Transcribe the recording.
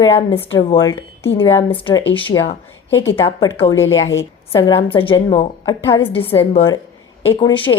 वेळा mister world, तीन वेळा मिस्टर एशिया हे किताब पटकवलेले आहेत. संग्रामचा जन्म 28 डिसेंबर 1900.